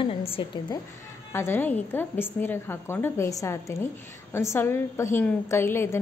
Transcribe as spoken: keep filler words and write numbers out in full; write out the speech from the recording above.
ನೆನೆಸಿಟ್ಟಿದ್ದೆ. ಅದನ್ನು ಈಗ ಬಿಸಿನೀರಿಗೆ ಹಾಕ್ಕೊಂಡು ಬೇಯಿಸಾತೀನಿ. ಒಂದು ಸ್ವಲ್ಪ ಹಿಂಗೆ ಕೈಲೇ ಇದನ್ನು.